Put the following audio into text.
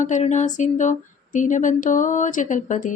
കരുണാസിന്ധോ ദീനബന്ധോ ജഗൽപതി.